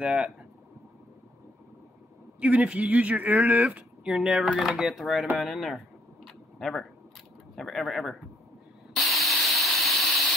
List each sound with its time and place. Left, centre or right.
0.0 s speech: centre
2.4 s speech: centre
4.1 s speech: centre
6.2 s a sound: centre
7.5 s speech: centre
8.9 s a sound: centre